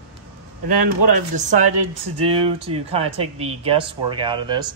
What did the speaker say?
And then what I've decided to do to kind of take the guesswork out of this